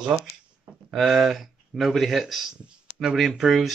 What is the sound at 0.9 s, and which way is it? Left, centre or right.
Speech, centre.